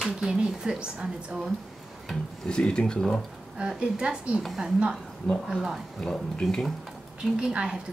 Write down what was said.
Shaky, and then it flips on its own. Is it eating first of all? It does eat, but not a lot. A lot. Drinking? Drinking, I have to.